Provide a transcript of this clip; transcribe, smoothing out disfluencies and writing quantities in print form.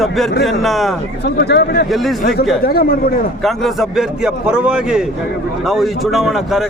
ಅಭ್ಯರ್ಥಿಯನ್ನ ಗೆಲ್ಲಿಸಲಿಕ್ಕೆ, ಕಾಂಗ್ರೆಸ್ ಅಭ್ಯರ್ಥಿಯ ಪರವಾಗಿ ನಾವು ಈ ಚುನಾವಣಾ ಕಾರ್ಯ.